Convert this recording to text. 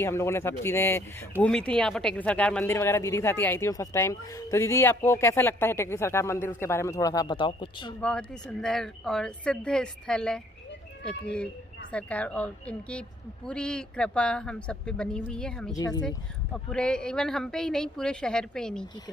हम लोगों ने सब चीज़ें घूमी थी यहाँ पर टेकरी सरकार मंदिर वगैरह, दीदी के साथ ही आई थी मैं फर्स्ट टाइम। तो दीदी आपको कैसा लगता है टेकरी सरकार मंदिर, उसके बारे में थोड़ा सा आप बताओ कुछ। बहुत ही सुंदर और सिद्ध स्थल है टेकरी सरकार, और इनकी पूरी कृपा हम सब पे बनी हुई है हमेशा से, और पूरे इवन हम पे ही नहीं पूरे शहर पे इन्हीं की।